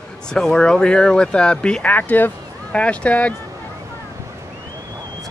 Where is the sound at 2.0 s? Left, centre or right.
Left.